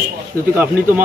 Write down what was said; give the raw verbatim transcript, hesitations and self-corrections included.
যেহেতু আপনি তো।